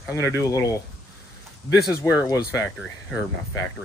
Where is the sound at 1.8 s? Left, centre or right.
Centre.